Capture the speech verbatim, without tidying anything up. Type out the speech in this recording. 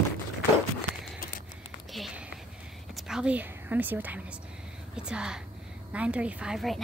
Okay, it's probably, let me see what time it is. It's uh nine thirty-five right now.